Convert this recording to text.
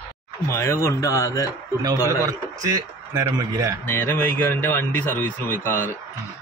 മഴ കൊണ്ട് ആകെ കുറച്ച് നേരം വൈകില്ലേ? നേരം വൈകിയാ എന്റെ വണ്ടി സർവീസിന് പോയി, കാറ്.